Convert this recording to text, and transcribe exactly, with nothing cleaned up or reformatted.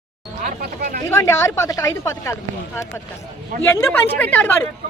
ఇదిగోండి ఆరు పథకాలు, ఐదు పథకాలు, ఆరు పథకాలు ఎందుకు పంచిపెట్టాడు వాడు?